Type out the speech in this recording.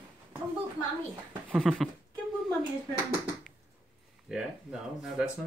Come boop mommy. Come boop mommy, Espeon. Yeah, no, that's not.